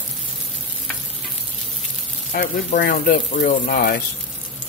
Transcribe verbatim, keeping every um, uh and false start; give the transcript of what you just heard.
All right, we browned up real nice.